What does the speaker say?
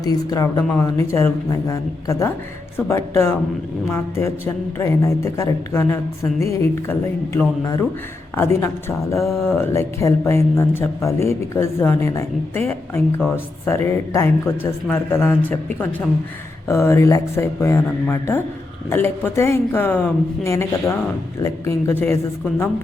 తీసుకురావడం అవన్నీ జరుగుతున్నాయి కానీ కదా. సో బట్ మా అత్తయ్య వచ్చిన ట్రైన్ అయితే కరెక్ట్గానే వచ్చింది. 8 కల్లా ఇంట్లో ఉన్నారు. అది నాకు చాలా లైక్ హెల్ప్ అయిందని చెప్పాలి. Because నేనైతే ఇంకా సరే టైంకి వచ్చేస్తున్నారు కదా అని చెప్పి కొంచెం రిలాక్స్ అయిపోయాను అనమాట. లేకపోతే ఇంకా నేనే కదా లైక్ ఇంకా చేసేసుకుందాం.